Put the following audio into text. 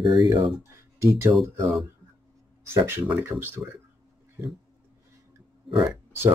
very detailed section when it comes to it. Okay. All right, so